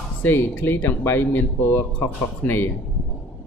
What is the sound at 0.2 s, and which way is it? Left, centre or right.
Speech, left.